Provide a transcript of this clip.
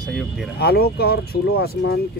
सहयोग दे रहा है। आलोक और छूलो आसमान।